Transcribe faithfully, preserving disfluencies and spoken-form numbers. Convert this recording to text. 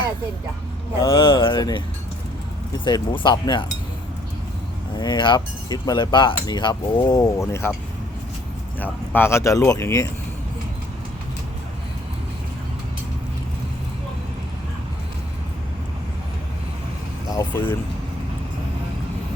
เส้นจ้ะ เอออะไรนี่ พิเศษหมูสับเนี่ย นี่ครับคิดมาเลยป้านี่ครับ โอ้นี่ครับ นี่ครับป้าก็จะลวกอย่างนี้ เตาฟืน